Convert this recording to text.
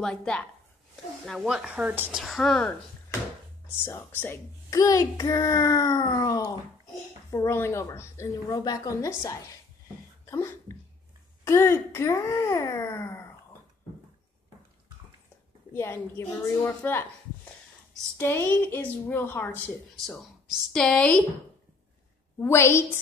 Like that. And I want her to turn. So say, good girl, for rolling over. And then roll back on this side. Come on. Good girl. Yeah, and you give her a reward for that. Stay is real hard too. So stay, wait.